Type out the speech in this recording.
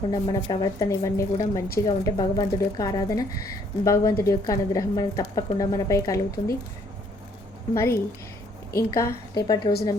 మన ప్రవర్తన ఇవన్నీ కూడా మంచిగా ఉంటే భగవంతుడి యొక్క ఆరాధన, భగవంతుడి యొక్క అనుగ్రహం మనకు తప్పకుండా మనపై కలుగుతుంది. మరి ఇంకా రేపటి రోజున.